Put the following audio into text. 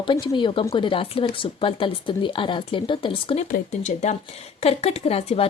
పంచమి యోగం కొన్ని రాశుల వరకు సుఫలితాలు ఇస్తుంది. ఆ రాశులు ఏంటో తెలుసుకునే ప్రయత్నం చేద్దాం. కర్కటక రాశి వారు.